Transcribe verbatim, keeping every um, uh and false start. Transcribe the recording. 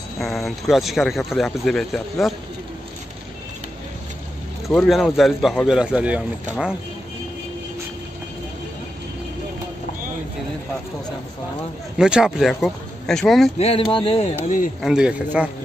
Tugatishga harakat qilyapmiz deb aytyaptilar. Ko'rib yana o'zlaringiz baho berasizlar degan umiddaman. Ну чанд пул, Якуб? Шумо? Не, не, ман не, ани. Андига каса.